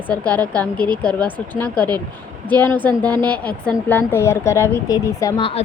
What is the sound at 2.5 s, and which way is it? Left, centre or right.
A woman's voice, centre.